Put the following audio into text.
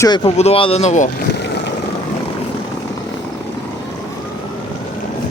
І побудували нового.